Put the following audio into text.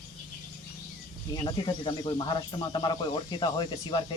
અહીંયા નથી થતી. તમે કોઈ મહારાષ્ટ્રમાં તમારા કોઈ ઓળખીતા હોય કે શિવાર.